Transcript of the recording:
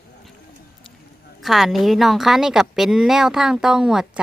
ค่ะนี่พี่น้องคะนี่ก็เป็นแนวทางต่องวด